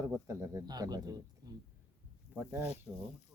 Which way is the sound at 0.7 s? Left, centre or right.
Right.